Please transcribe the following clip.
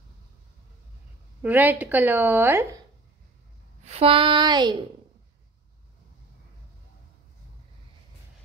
Red color 5.